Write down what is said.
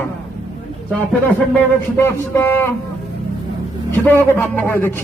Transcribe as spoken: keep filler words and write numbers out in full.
자, 앞에다 손 모으고 기도합시다. 기도하고 밥 먹어야 돼.